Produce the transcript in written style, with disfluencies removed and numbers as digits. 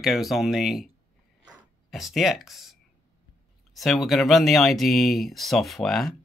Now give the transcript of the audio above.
Goes on the SDX. So we're going to run the IDE software.